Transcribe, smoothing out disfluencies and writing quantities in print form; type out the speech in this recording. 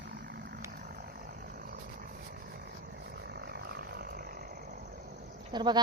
तर बघा.